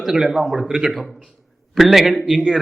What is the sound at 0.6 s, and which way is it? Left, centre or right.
Speech, centre.